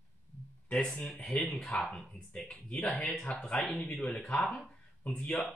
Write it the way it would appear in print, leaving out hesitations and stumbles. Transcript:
dessen Heldenkarten ins Deck. Jeder Held hat drei individuelle Karten und wir